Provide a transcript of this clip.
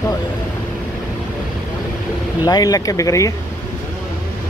तो लाइन लग के बिक रही है।